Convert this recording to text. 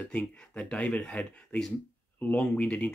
Think that David had these long-winded